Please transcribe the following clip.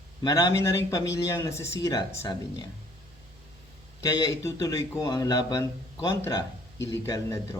Marami na ring pamilyang nasisira, sabi niya. Kaya itutuloy ko ang laban kontra iligal na droga.